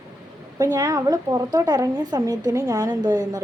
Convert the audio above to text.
അപ്പം ഞാൻ അവൾ പുറത്തോട്ട് ഇറങ്ങിയ സമയത്തിന് ഞാൻ എന്തോ ചെയ്യുന്നറിയോ?